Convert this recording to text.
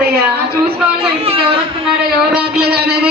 చూసుకోవాలి ఇంటికి ఎవరు వస్తున్నారో ఎవరు రావట్లేదు అనేది.